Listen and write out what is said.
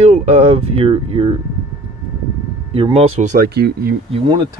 Of your muscles, like you want to.